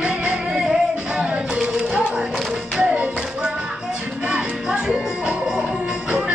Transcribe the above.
셋, 넷, 둘, 셋, 넷,